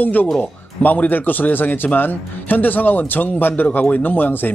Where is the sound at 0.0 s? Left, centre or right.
Left.